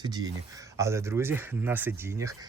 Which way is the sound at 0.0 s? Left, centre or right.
Centre.